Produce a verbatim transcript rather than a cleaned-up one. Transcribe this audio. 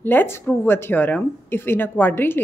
Let's prove a theorem. If in a quadrilateral